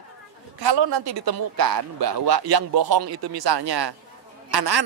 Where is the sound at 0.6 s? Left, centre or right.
Right.